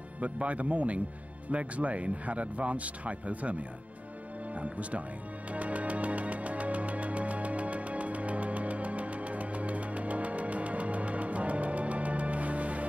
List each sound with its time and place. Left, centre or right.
0.2 s speech: right
4.6 s speech: right
5.5 s music: right